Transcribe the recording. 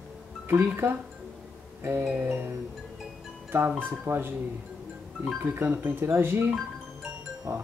Clica, tá, você pode ir clicando para interagir. Ó.